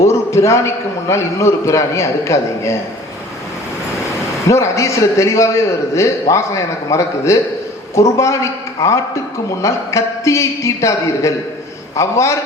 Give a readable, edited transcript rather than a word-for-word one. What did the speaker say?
ஒரு பிராணிக்கு முன்னால் இன்னொரு பிராணியை அறுக்காதீங்க. இன்னொரு ஹதீஸ்ல தெளிவாகவே வருது, வாசனை எனக்கு மறக்குது. குர்பானி ஆட்டுக்கு முன்னால் கத்தியை தீட்டாதீர்கள். அவ்வாறு.